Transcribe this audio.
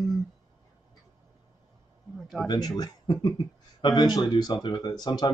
Eventually. Eventually do something with it. Sometime.